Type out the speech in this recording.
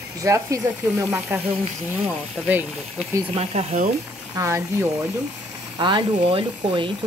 Já fiz aqui o meu macarrãozinho, ó, tá vendo? Eu fiz o macarrão, alho e óleo. Alho, óleo, coentro.